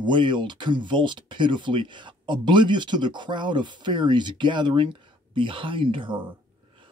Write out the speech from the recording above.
Wailed, convulsed pitifully, oblivious to the crowd of fairies gathering behind her.